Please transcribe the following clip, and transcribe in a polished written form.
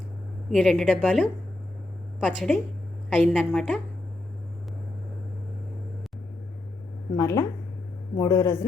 ఈ 2 డబ్బాలు పచ్చడి అయిందనమాట. మళ్ళా మూడో రోజున.